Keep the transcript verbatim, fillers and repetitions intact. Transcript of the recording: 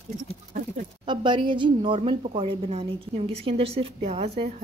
अब बारी है जी नॉर्मल पकौड़े बनाने की, क्योंकि इसके अंदर सिर्फ प्याज है।